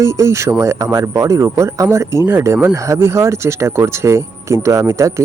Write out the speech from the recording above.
এই সময় আমার বডির উপর আমার ইনার ডেমন হাবি হওয়ার চেষ্টা করছে, কিন্তু আমি তাকে